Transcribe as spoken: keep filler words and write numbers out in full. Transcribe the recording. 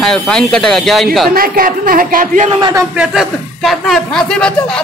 Fine कटेगा क्या इनका? कितना काटना है काटिए ना मैडम, पेटे काटना है, फांसी में चढ़ा।